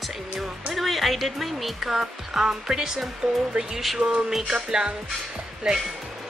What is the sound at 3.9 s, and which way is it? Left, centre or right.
Speech, right.